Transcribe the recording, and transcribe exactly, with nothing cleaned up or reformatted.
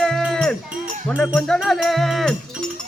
உன்னை கொஞ்ச நாளே.